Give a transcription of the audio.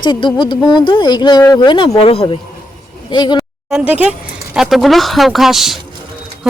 দুবো দুবো মতো এইগুলো হয়ে না বড় হবে। এইগুলো এখান থেকে এতগুলো ঘাস।